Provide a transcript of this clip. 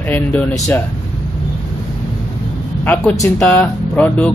Indonesia. Aku cinta produk.